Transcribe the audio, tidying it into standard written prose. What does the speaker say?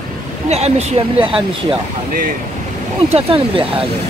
مليحة مشيه، مليحة مشيه. وانت ثاني مليحة عليك.